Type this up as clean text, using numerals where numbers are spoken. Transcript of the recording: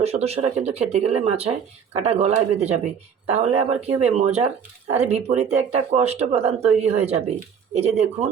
সদস্যরা কিন্তু খেতে গেলে মাথায় কাটা গলায় বেঁধে যাবে। তাহলে আবার কী হবে, মজার আর বিপরীতে একটা কষ্ট প্রদান তৈরি হয়ে যাবে। এই যে দেখুন।